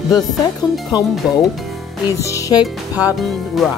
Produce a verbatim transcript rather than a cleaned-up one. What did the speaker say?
The second combo is shape pattern wrap.